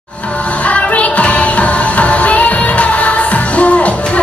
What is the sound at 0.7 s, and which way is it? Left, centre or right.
Music, left.